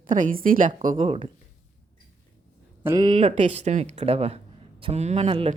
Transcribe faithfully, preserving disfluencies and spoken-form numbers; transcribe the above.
ಹತ್ರ ಈಸಿಲ್ ಹಾಕೋಗೋಡು. നല്ല ಟೇಸ್ಟ್ ಮಿಕ್ಕಡವ, ಚಮ್ಮ നല്ല.